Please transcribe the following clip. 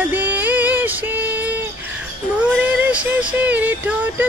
দেশে ভোরের শিশির ঠোঁট।